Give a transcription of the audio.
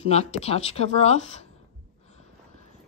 Knocked the couch cover off.